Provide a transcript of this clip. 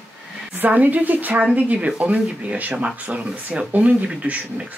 Zannediyor ki kendi gibi, onun gibi yaşamak zorundasın. Yani onun gibi düşünmek.